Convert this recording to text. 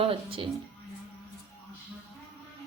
হচ্ছে।